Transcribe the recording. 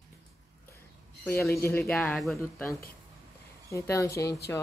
Fui ali desligar a água do tanque. Então, gente, ó,